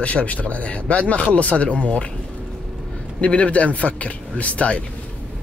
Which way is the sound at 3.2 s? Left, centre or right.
Left.